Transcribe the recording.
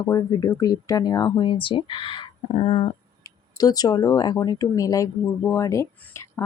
করে ভিডিও ক্লিপটা নেওয়া হয়েছে। তো চলো এখন একটু মেলায় ঘুরবো। আরে।